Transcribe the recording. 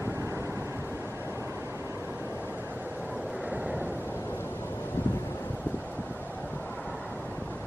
(no speech)